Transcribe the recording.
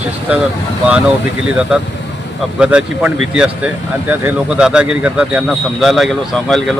शिस्त वाहनं उभी केली जातात, अपघाताची पण भीती असते आणि त्यात हे लोक दादागिरी करतात. यांना समजायला गेलो, सांगायला गेलो.